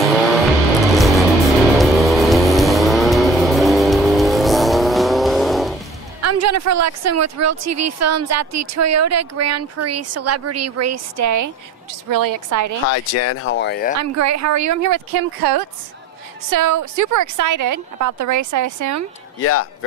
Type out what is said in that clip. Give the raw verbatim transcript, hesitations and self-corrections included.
I'm Jennifer Lexon with Real T V Films at the Toyota Grand Prix Celebrity Race Day, which is really exciting. Hi, Jen. How are you? I'm great. How are you? I'm here with Kim Coates. So, super excited about the race, I assume. Yeah.